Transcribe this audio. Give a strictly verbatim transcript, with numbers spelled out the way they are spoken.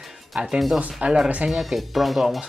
Atentos a la reseña que pronto vamos